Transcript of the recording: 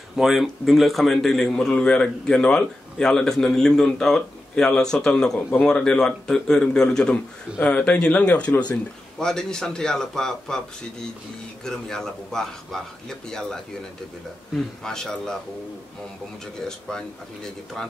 Mooy bi mu la xamante léegi matul weer ak genn wàll, Yàlla def na ni lim doon tawat Yàlla sottal na ko ba mu war a delluwaat te heure am dellu jotum. Tey jii lan ngay wax ci loolu, sëñ bi? Waaw, dañuy sant Yàlla, Pape Sidi, di gërëm Yàlla bu baax baax. Lépp Yàlla ak yonente bi la. Macha Allah, moom ba mu jógee Espagne ak léegi 30.